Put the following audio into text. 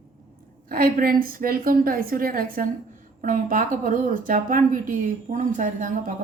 Hi friends, welcome to Aishwarya collection. இப்போ நம்ம பார்க்க போகிறது ஒரு Japan beauty Poonam sorry தாங்க பார்க்க.